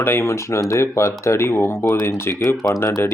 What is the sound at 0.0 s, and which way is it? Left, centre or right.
Speech, left.